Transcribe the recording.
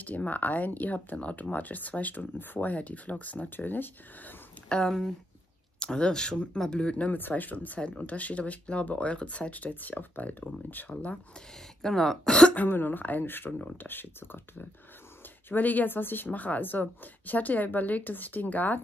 Die immer ein. Ihr habt dann automatisch 2 Stunden vorher die Vlogs natürlich. Also das ist schon mal blöd, ne? Mit 2 Stunden Zeitunterschied. Aber ich glaube, eure Zeit stellt sich auch bald um, inshallah. Genau, haben wir nur noch eine Stunde Unterschied, so Gott will. Ich überlege jetzt, was ich mache. Also, ich hatte ja überlegt, dass ich den Garten